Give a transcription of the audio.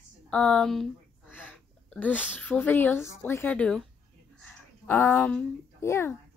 This full videos like I do. Yeah.